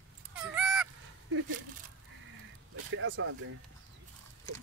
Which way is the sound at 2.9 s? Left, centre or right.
Right.